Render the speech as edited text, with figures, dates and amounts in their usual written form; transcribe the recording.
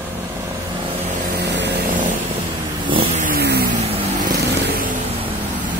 (no speech)